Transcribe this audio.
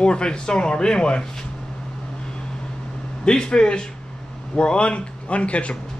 Forward-facing sonar. But anyway, these fish were uncatchable.